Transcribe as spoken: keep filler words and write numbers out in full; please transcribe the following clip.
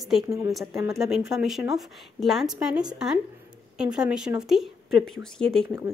देखने को मिल सकते हैं, मतलब inflammation of glans penis and inflammation of the prepuce, ये देखने को मिल।